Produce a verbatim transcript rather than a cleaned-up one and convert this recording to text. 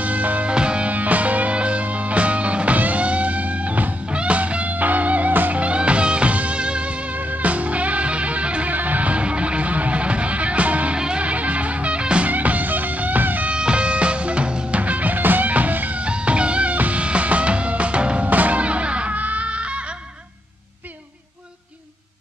Been working.